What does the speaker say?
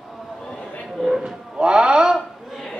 와.